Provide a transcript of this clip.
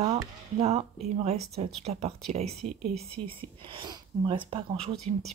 Là, il me reste toute la partie là, ici et ici, ici. Il me reste pas grand chose, un petit.